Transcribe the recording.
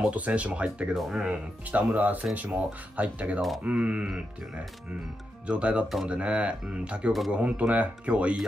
本選手も入ったけど、北村選手も入ったけど、っていうね、状態だったのでね、武岡君ほんとね、今日はいい。